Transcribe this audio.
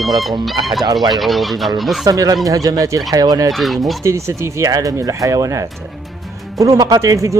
لكم أحد أروع عروضنا المستمرة من هجمات الحيوانات المفترسة في عالم الحيوانات. كل مقاطع الفيديو.